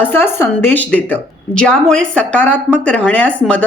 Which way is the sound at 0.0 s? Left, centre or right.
Centre.